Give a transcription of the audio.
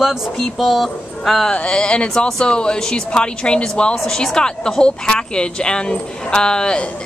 Loves people, and it's also, she's potty trained as well, so she's got the whole package, and